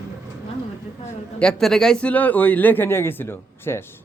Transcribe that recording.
এক তারিখ আইছিল, ওই লেখে নিয়ে গেছিল, শেষ।